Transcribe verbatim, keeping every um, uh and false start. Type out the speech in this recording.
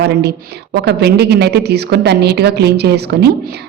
ఒక వెండి గిన్నె అయితే తీసుకొని దాన్ని నీట్గా క్లీన్ చేసుకొని.